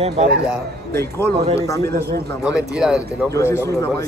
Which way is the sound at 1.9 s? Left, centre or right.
Right.